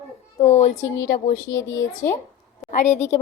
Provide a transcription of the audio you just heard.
তো ওল চিংড়িটা বসিয়ে দিয়েছে। আর এদিকে।